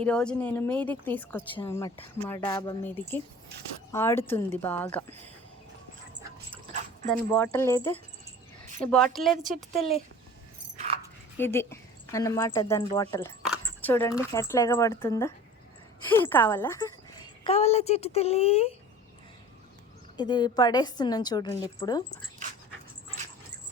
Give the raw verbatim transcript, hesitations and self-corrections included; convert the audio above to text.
ఈరోజు నేను మీదికి తీసుకొచ్చాను అనమాట, మా డాబా మీదికి. ఆడుతుంది బాగా. దాని బాటిల్ లేదు, నీ బాటిల్ లేదు చిట్టి తల్లి. ఇది అన్నమాట దాని బాటిల్. చూడండి ఎట్లా ఎగబడుతుందో. కావాలా కావాలా చిట్టి తల్లి? ఇది పడేస్తున్నాను చూడండి ఇప్పుడు.